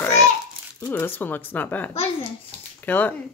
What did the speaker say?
Try it. Ooh, this one looks not bad. What is this? Kill it.